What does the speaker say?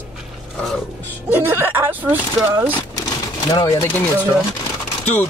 Oh, You didn't ask for straws. No, yeah, they gave me a straw. Dude.